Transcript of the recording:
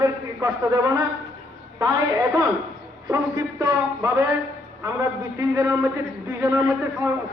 কষ্ট দেব না। তাই এখন সংক্ষিপ্তভাবে আমরা দুই তিনজনের মধ্যে, দুইজনের মধ্যে।